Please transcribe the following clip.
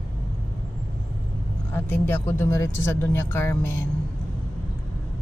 At hindi ako dumiretso sa Doña Carmen.